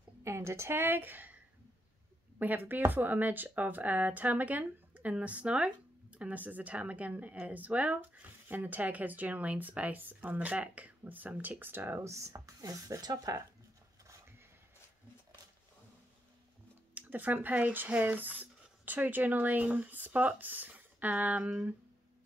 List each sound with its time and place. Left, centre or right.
0.2 s a woman's voice: right
16.9 s speech: right